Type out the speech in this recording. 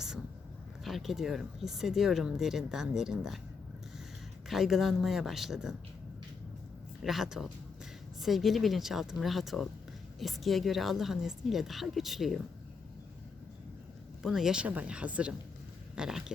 Fark ediyorum, hissediyorum derinden derinden. Kaygılanmaya başladın. Rahat ol. Sevgili bilinçaltım, rahat ol. Eskiye göre Allah'ın izniyle daha güçlüyüm. Bunu yaşamaya hazırım. Merak etme.